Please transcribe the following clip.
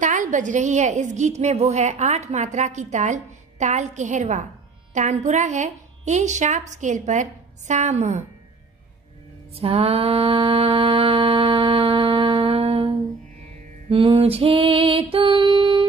ताल बज रही है इस गीत में वो है 8 मात्रा की ताल, ताल कहरवा। तानपुरा है ए शार्प स्केल पर सा म। सा मुझे तुम।